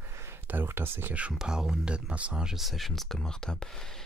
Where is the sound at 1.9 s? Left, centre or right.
Right.